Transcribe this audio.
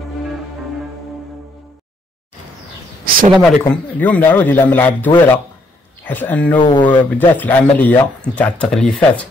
السلام عليكم. اليوم نعود إلى ملعب دويرة، حيث أنه بدأت العملية نتاع التغليفات.